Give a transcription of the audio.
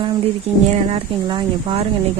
எப்படி இருக்கீங்க? நல்லா இருக்கீங்களா? இங்கே பாருங்கள், இன்றைக்கி.